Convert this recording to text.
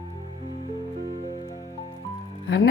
Гарне.